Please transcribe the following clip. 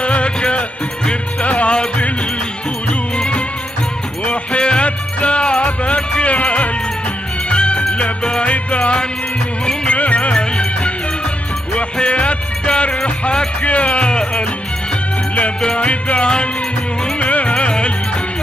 حاجة غير تعب القلوب، وحياة تعبك يا قلبي لا بعيد عنهم يا قلبي، وحياة جرحك يا قلبي لا بعيد عنهم يا قلبي.